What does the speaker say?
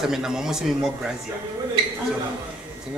Sɛ menam ɔmo sɛ memmɔ brazier. So.